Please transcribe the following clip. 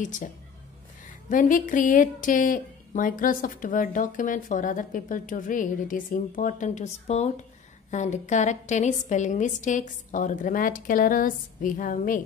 Teacher. When we create a Microsoft Word document for other people to read, it is important to spot and correct any spelling mistakes or grammatical errors we have made.